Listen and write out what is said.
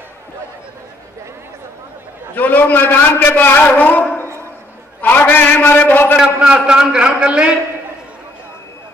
जो लोग मैदान के बाहर हो आ गए हैं हमारे बहुत सारे, अपना स्थान ग्रहण कर लें।